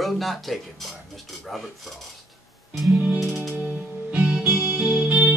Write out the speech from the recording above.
Road Not Taken by Mr. Robert Frost.